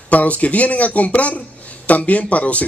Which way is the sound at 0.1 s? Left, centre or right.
Left.